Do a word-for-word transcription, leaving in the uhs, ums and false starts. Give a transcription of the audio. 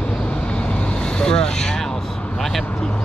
From Right. the house. I have